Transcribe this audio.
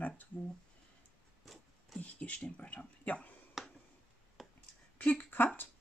Bleibt, wo ich gestempelt habe. Ja. Glück gehabt.